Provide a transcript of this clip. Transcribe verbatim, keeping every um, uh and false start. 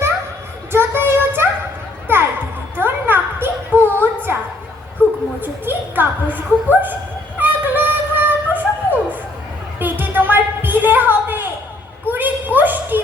যতই ওচা, তাই দিদি তোর নাকটি পোচা। হুকমোচকি কাপুস গুপুস, একলা একলা আপুস পুষ। পেটে তোমার পিলে হবে কুড়ি কোষ্টি।